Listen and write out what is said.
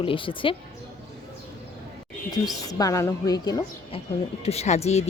এসেছে। জুস বানানো হয়ে গেল, এখন একটু সাজিয়ে।